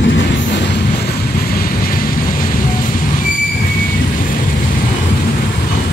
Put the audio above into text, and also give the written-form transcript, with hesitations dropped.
(no speech)